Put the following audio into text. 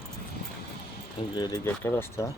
এই যে এদিকে একটা রাস্তা।